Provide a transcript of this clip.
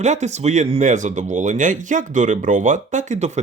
Виявляти своє незадоволення як до Реброва, так і до.